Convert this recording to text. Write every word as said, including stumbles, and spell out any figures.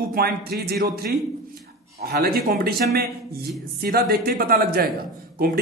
Point three zero three. हालांकि competition में सीधा देखते ही पता लग जाएगा।